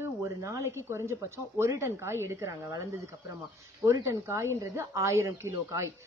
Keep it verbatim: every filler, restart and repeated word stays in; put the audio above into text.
ஒரு நாளைக்கு குறைஞ்சபட்சம் ஒரு டன் காய் எடுக்கிறாங்க. வளர்ந்ததுக்கு அப்புறமா ஒரு டன் காயின்றது ஆயிரம் கிலோ காய்.